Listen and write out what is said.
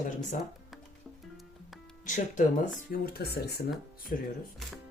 Çırptığımız yumurta sarısını sürüyoruz.